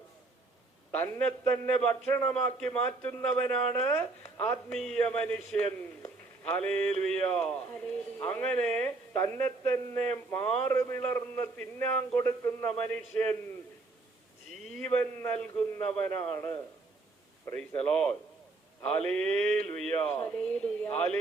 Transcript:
തന്നെ തന്നെ ഭക്ഷണമാക്കി മാറ്റുന്നവനാണ് ആത്മീയ മനുഷ്യൻ. ഹല്ലേലൂയ. അങ്ങനെ തന്നെ തന്നെ മാറുപിളർന്ന് തിന്നാൻ കൊടുക്കുന്ന മനുഷ്യൻ ജീവൻ നൽകുന്നവനാണ്. Praise the Lord. Hallelujah. Hallelujah.